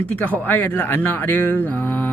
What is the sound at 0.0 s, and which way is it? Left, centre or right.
Speech, left.